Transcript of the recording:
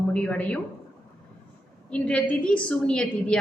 முடிவடையும். இன்றைய திதி சூனிய திதி.